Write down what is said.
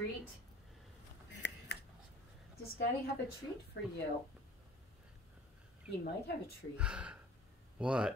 Treat. Does Daddy have a treat for you? He might have a treat. What?